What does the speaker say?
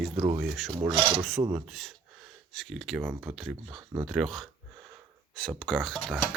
І з другої, що може просунутися, скільки вам потрібно на трьох сапках. Так.